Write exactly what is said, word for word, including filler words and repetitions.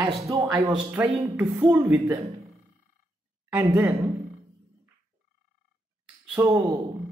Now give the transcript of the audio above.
As though I was trying to fool with them. And then, so.